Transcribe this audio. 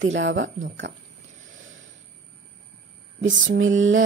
തിലാവ നോക്കാം. ബിസ്മില്ലാഹിർ.